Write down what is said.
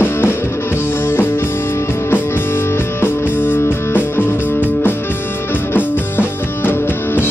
(no speech)